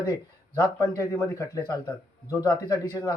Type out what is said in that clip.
जात पंचायतीमध्ये खटले चालतात. जो जातीचा डिसिजन.